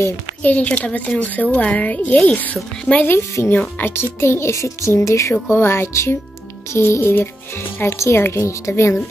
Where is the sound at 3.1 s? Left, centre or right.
Left.